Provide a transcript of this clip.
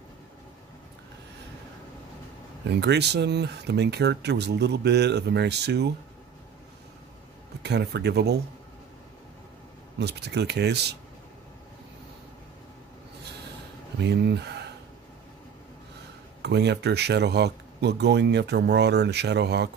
And Grayson, the main character, was a little bit of a Mary Sue, but kind of forgivable in this particular case. I mean, going after a Shadowhawk, well, going after a Marauder and a Shadowhawk